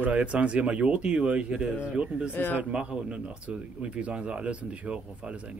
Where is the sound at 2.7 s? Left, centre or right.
Centre.